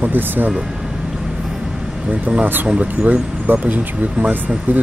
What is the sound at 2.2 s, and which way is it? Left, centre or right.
Speech, right.